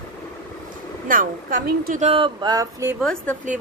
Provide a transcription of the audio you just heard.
Now coming to the flavors. The